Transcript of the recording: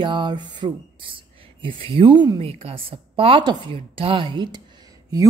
Are fruits. If you make us a part of your diet, you